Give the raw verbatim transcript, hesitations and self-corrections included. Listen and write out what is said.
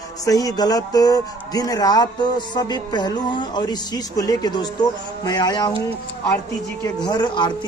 सही गलत दिन रात सब एक पहलू हैं। और इस चीज़ को लेके दोस्तों मैं आया हूँ आरती जी के घर। आरती।